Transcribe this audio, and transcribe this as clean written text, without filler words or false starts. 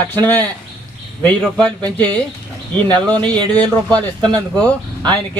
తక్షణమే 1000 రూపాయలు పెంచి ఈ నెలలోని 7,000 రూపాయలు ఇస్తున్నందుకు ఆయనకి.